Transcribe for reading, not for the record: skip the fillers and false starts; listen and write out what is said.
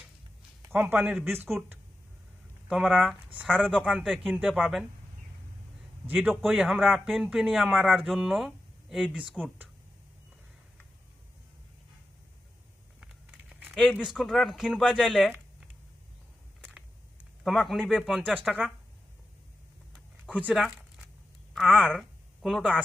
কোম্পানির বিস্কুট তোমরা সারের দোকানতে কিনতে পাবেন, যেটা কই আমরা পেনপেনিয়া মারার জন্য এই বিস্কুট। এই বিস্কুটখান কিনবা যাইলে তোমাক নিবে 50 টাকা খুচরা, আর কোনোটা।